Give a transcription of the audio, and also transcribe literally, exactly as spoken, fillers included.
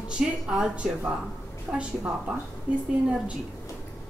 Ce altceva, ca și apa, este energie.